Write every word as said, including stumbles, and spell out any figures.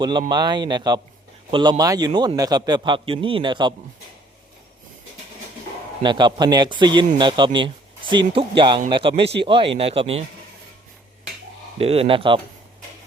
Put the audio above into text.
ผลไม้นะครับ ผลไม้อยู่นู่นนะครับ แต่ผักอยู่นี่นะครับ นะครับแผนกซีนนะครับนี่ซีนทุกอย่างนะครับ ไม่ใช่อ้อยนะครับนี่ เด้อนะครับ